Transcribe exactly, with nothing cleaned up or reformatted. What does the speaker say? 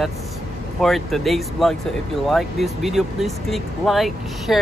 That's for today's vlog. So if you like this video, please click like, share.